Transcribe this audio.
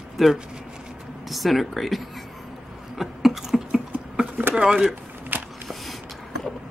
They're disintegrating. Girl,